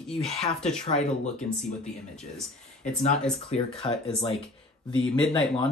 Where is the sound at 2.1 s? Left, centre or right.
Centre.